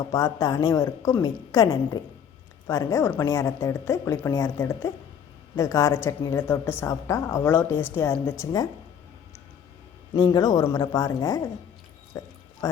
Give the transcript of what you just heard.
பார்த்த அனைவருக்கும் மிக்க நன்றி. பாருங்கள், ஒரு பணியாரத்தை எடுத்து, குழிப்பணியாரத்தை எடுத்து இந்த கார சட்னியில் தொட்டு சாப்பிட்டா அவ்வளோ டேஸ்டியாக இருந்துச்சுங்க. நீங்களும் ஒரு முறை பாருங்கள்.